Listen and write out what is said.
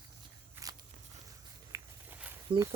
นี่